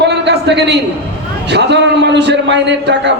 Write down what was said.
কাছ থেকে নিন, সাধারণ মানুষের মাইনের টাকা।